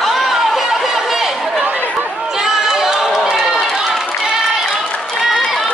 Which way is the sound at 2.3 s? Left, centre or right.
Centre.